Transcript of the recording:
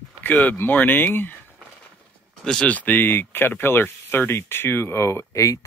Good morning. This is the Caterpillar 3208.